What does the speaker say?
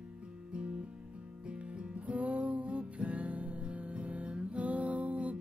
Open, open.